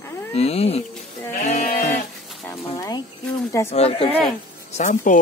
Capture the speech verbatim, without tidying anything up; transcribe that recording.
Hmm. Assalamualaikum. Udah sekolah dereng? Sampun.